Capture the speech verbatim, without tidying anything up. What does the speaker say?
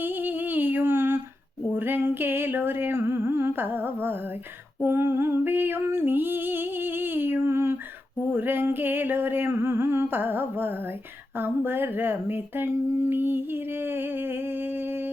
நீயும் உறங்கேலொரெம்பாவாய். உம்பியும் நீயும் உறங்கேலொரெம்பாவாய் அம்பரமே தண்ணீரே.